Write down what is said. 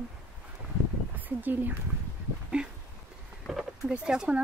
Посадили. В гостях у нас.